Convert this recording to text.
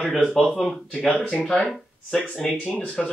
Does both of them together, same time, 6 and 18, just because